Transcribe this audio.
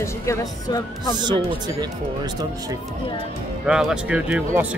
She give us some sorted it for us, doesn't she? Yeah. Right, let's go do Velocicon.